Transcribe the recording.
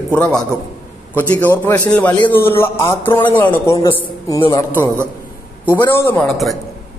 കുറവാകും. കൊച്ചി കോർപ്പറേഷനിൽ വലിയ തോതിലുള്ള ആക്രമണങ്ങളാണ് കോൺഗ്രസ് ഇന്ന് നടത്തുന്നത്. ഉപരോധമാണത്രേ.